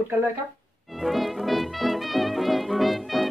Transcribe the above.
กันเลยครับ